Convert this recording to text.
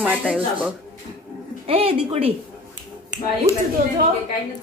आता है उसको। ए दिकुड़ी।